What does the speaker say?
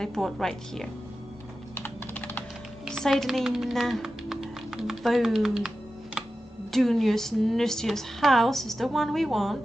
Port right here. Seyda Neen Vodunius Nuccius house is the one we want.